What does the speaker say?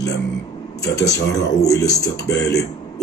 فتسارعوا إلى استقباله.